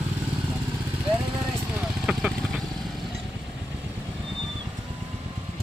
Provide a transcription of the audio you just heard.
Very, very small.